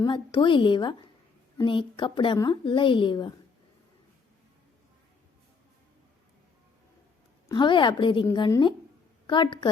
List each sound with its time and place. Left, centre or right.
0.0 s a woman's voice: centre
7.4 s a woman's voice: centre